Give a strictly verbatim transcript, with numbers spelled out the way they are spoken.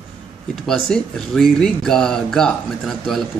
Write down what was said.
ඊට පස්සේ රිරි ගා ගා. මෙතනත් ඔයාලා.